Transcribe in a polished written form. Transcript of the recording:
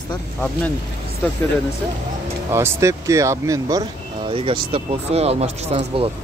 Обмен степке дедиңиз, э? Степке обмен бар. Эгер степ болсо, алмаштырсаңыз болот.